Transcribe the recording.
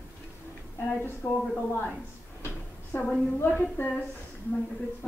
And I just go over the lines. So when you look at this, am I in a good spot?